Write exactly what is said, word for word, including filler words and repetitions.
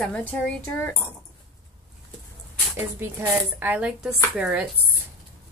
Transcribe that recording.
Cemetery dirt is because I like the spirits.